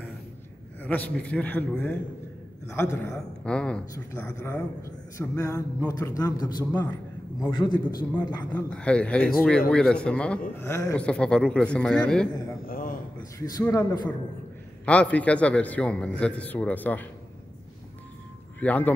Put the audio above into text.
رسمة كثير حلوة، العذراء. صورة العذراء سماها Notre-Dame de بزمار، وموجودة ببزمار لحد هلا. هي هو رسمها؟ مصطفى فاروق رسمها يعني؟ بس في صورة لفروخ. في كذا version من ذات الصورة، صح. في عندهم.